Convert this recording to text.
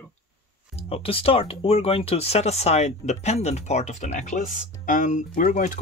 Now, to start, we're going to set aside the pendant part of the necklace, and we're going to